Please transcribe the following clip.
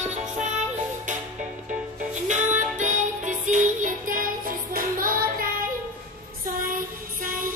Try. And now I beg to see you dance just one more time. So I say.